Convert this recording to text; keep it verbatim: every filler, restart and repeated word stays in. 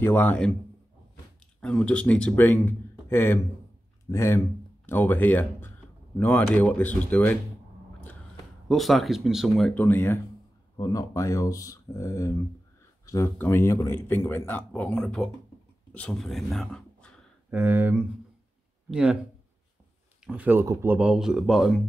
Your lighting, and we just need to bring him and him over here. No idea what this was doing. Looks like there's been some work done here, but not by us. Um, so, I mean, you're gonna get your finger in that, but I'm gonna put something in that. Um, yeah, I'll fill a couple of holes at the bottom.